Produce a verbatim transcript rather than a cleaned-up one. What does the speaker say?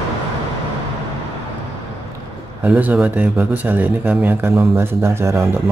Halo Sobat H P Bagus, kali ini kami akan membahas tentang cara untuk